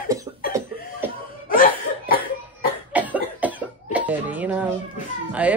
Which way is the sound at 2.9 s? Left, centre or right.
Centre.